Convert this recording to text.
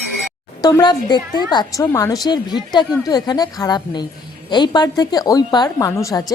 তোমরা দেখতেই পাচ্ছ মানুষের ভিড়টা কিন্তু এখানে খারাপ নেই, এই পার থেকে ওই পার মানুষ আছে।